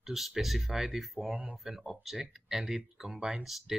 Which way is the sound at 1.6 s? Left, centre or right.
Centre.